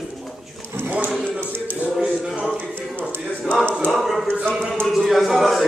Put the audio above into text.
Можете носити свій значок, який хочете. Я сказав Нам за прапорці прапорці, а зараз.